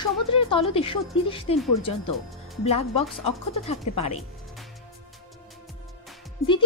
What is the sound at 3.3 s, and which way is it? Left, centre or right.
Speech, centre.